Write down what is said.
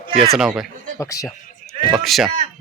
याचं नाव काय? पक्ष. पक्षा.